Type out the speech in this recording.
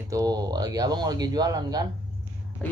Itu lagi abang lagi jualan kan?